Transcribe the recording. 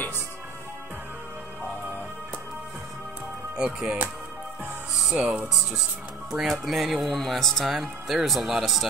Okay, so let's just bring out the manual one last time. There is a lot of stuff.